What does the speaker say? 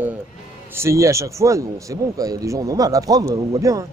Saigner à chaque fois, bon, c'est bon, quoi. Les gens en ont marre. La preuve, on voit bien. Hein.